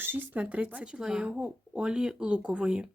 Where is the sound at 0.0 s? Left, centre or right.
Right.